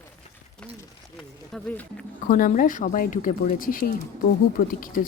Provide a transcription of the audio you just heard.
এখন আমরা সবাই ঢুকে পড়েছি সেই বহু প্রতীক্ষিত।